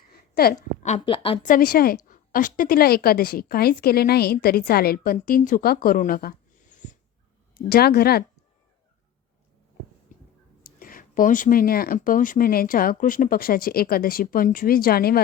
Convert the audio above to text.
तर आपला आजचा विषय आहे अष्टतिला एकादशी. काहीच केले नाही तरी चालेल, पण तीन चुका करू नका. ज्या घरात पौष महिन्याच्या कृष्ण पक्षाची एकादशी 25 जानेवारी.